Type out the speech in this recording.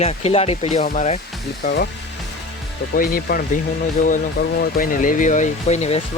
ખિલાડી પડ્યો અમારે દિલીપ કાકો. તો કોઈની પણ ભીહુંનું જો એનું કરવું હોય, કોઈને લેવી હોય, કોઈને વેચવા.